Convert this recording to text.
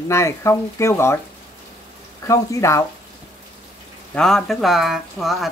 Này không kêu gọi, không chỉ đạo. Đó, tức là.